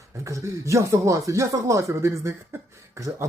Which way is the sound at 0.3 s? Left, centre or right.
Right.